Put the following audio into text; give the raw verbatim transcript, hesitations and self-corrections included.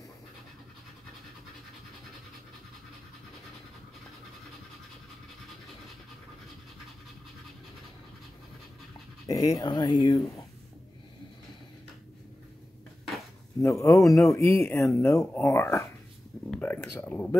A I U. No O, no E, and no R. Back this out a little bit.